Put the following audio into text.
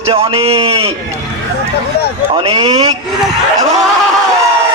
অনেক অনেক।